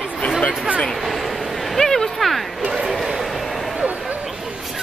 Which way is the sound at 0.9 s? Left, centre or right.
Centre.